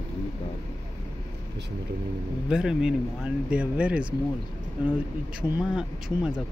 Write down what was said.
Tumika hapo. Very minimal and they are very small. Chuma za.